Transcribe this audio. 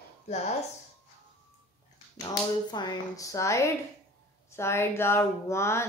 Plus, now we'll find side. Sides are 1.